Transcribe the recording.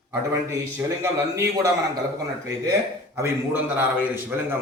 అటువంటి శివలింగములన్నీ కూడా మనం కలుపుకున్నట్లయితే అవి 365 శివలింగం.